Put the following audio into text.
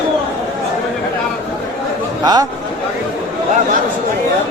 হ্যাঁ।